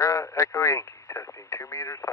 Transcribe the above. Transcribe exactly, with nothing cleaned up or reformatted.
Echo Yankee, testing two meters.